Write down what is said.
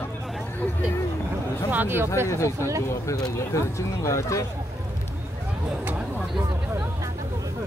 어때? 저 아기 옆에 가서 설래? 옆에서 찍는 거야, 알지?